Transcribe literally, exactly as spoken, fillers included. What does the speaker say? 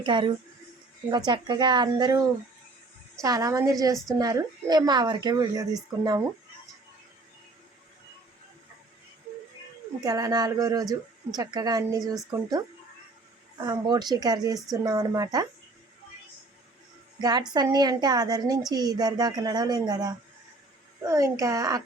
షికారు ఇంకా చక్కగా అందరూ చాలామంది చేస్తున్నారు. మేము మా వరకే వీడియో తీసుకున్నాము. ఇంకా అలా నాలుగో రోజు చక్కగా అన్నీ చూసుకుంటూ బోట్ షికారు చేస్తున్నాం అనమాట. ఘాట్స్ అన్నీ అంటే ఆ దరి నుంచి ఈ దరి దాకా నడవలేం కదా. ఇంకా.